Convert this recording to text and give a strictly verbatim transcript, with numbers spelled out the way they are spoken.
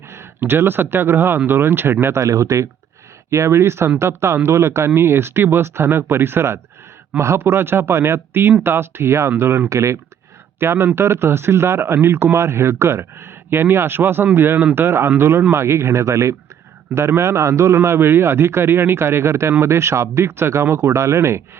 जलसत्याग्रह आंदोलन छेडण्यात आले होते. यावेळी संतप्त आंदोलकांनी S T bus स्थानक परिसरात महापुराच्या पाण्यात तीन तास ठिय्या आंदोलन केले. त्यानंतर तहसीलदार अनिलकुमार हेळकर यांनी आश्वासन दिल्यानंतर आंदोलन मागे घेण्यात आले. दरम्यान आंदोलनावेळी अधिकारी आणि कार्यकर्त्यांमध्ये शाब्दिक चकमक उडाल्याने.